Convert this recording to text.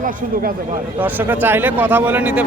সুযোগ আছে ভাই। দর্শকরা চাইলে কথা বলে নিতে।